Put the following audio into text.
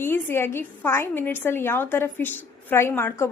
ಈಸಿಯಾಗಿ 5 ಮಿನಿಟ್ಸಲ್ಲಿ ಯಾವ ಥರ ಫಿಶ್ ಫ್ರೈ ಮಾಡ್ಕೋಬೋದು.